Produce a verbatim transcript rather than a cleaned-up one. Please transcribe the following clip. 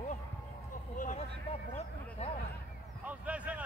Parece que dá branco no cara. Aos dez.